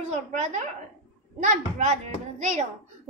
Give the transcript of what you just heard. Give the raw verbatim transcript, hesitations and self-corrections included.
Or brother, not brother, but little.